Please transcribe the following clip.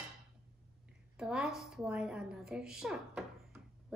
The last one, another shark.